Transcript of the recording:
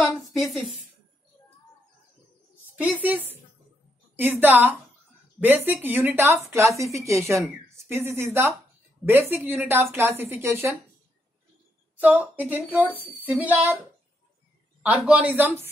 One, species. Species is the basic unit of classification. Species is the basic unit of classification. So it includes similar organisms.